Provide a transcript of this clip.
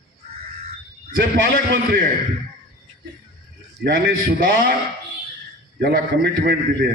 जे पालकमंत्री आहेत, यांनी सुद्धा याला कमिटमेंट दिली आहे.